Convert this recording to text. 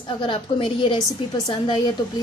अगर आपको मेरी ये रेसिपी पसंद आई है तो प्लीज़।